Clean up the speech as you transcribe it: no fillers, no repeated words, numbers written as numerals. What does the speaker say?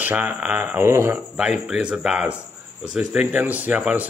A honra da empresa DAS. Vocês têm que denunciar para o